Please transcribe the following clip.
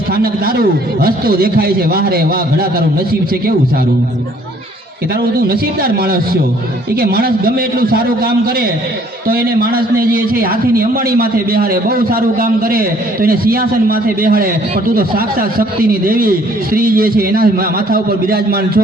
સ્થાનક તારું હસતો દેખાય છે, વાહ રે વાહ ઘડા, તારું નસીબ છે કેવું સારું, કે તારું તું નસીબદાર માણસ છો. એ કે માણસ ગમે એટલું સારું કામ કરે તો એને માણસને જે છે હાથીની અંબાણી માથે બેહાડે, બહુ સારું કામ કરે તો એને સિંહાસન માથે બેહાડે, પણ તું તો સાક્ષાત શક્તિની દેવી સ્ત્રી જે છે એના માથા ઉપર બિરાજમાન છો.